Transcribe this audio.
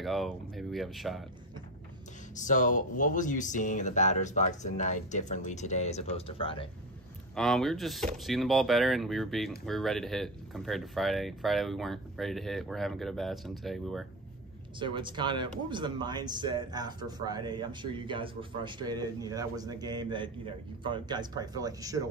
Oh, maybe we have a shot. So what was you seeing in the batter's box tonight differently today as opposed to Friday? We were just seeing the ball better, and we were ready to hit compared to Friday. Friday we weren't ready to hit. We're having good at bats, and today we were. So it's kind of, what was the mindset after Friday? I'm sure you guys were frustrated. You know, that wasn't a game that, you guys probably feel like you should have